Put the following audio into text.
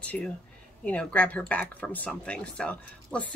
to, you know, grab her back from something. So we'll see.